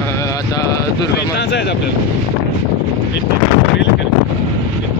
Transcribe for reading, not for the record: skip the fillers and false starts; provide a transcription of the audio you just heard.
आता दुर्गा जायचं आपल्याला.